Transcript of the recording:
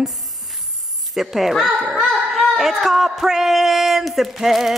Principe right here. It's called Principe.